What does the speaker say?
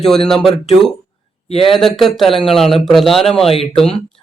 ചോദ്യം നമ്പർ 2, ഏതൊക്കെ സ്ഥലങ്ങളാണ് പ്രധാനമായിട്ടും